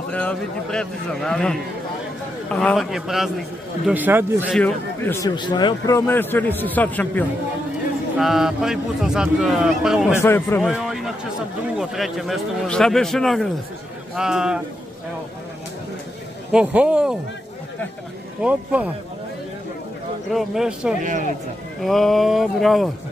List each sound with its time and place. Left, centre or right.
0.1 s speech: centre
4.6 s a man's voice: centre
10.2 s a man's voice: centre
10.6 s speech: centre
16.5 s speech: centre
18.4 s speech: centre
20.3 s speech: centre
21.0 s speech: right
21.8 s speech: centre